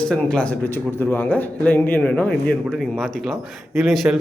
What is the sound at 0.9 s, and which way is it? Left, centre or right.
A man's voice, left.